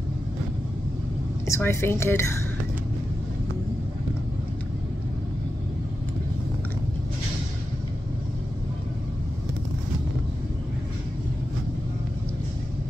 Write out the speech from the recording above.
So I fainted.